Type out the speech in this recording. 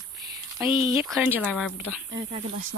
Ay hep karıncalar var burada. Evet arkadaşlar.